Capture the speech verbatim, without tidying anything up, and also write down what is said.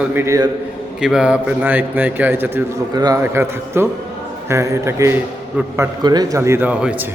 মিডিয়ার কিংবা আপনার নায়ক নায়িকা এই জাতীয় লোকেরা এখানে থাকতো। হ্যাঁ, এটাকে লুটপাট করে জ্বালিয়ে দেওয়া হয়েছে।